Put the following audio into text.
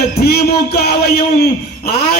திமுகவையும்.